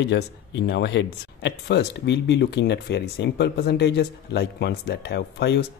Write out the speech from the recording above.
In our heads. At first, we'll be looking at very simple percentages like ones that have fives.